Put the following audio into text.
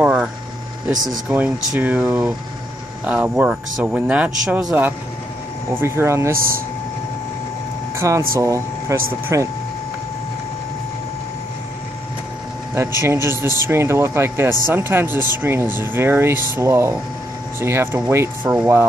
This is going to work. So when that shows up over here on this console, press the print. That changes the screen to look like this. Sometimes the screen is very slow, so you have to wait for a while.